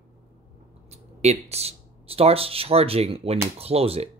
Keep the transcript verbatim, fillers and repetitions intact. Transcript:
It starts charging when you close it.